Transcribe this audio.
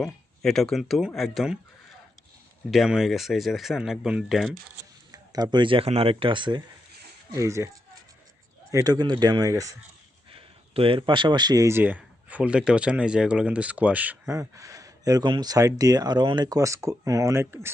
এটাও কিন্তু একদম ড্যাম হয়ে গেছে। এই যে দেখছেন, একদম ড্যাম। তারপরে এই যে এখন আরেকটা আছে, এই যে এটাও কিন্তু ড্যাম হয়ে গেছে। তো এর পাশাপাশি এই যে ফুল দেখতে পাচ্ছেন, এই যে এগুলো কিন্তু স্কোয়াশ। হ্যাঁ, এরকম সাইড দিয়ে আরও অনেক অনেক।